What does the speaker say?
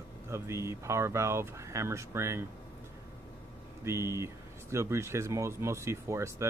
Of the power valve, hammer spring. The steel breechcase is mostly for aesthetics.